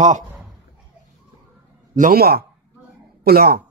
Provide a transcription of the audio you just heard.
好，冷吗？不冷。